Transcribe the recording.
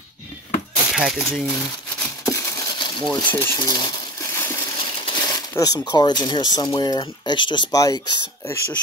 The packaging, more tissue. There's some cards in here somewhere. Extra spikes, extra.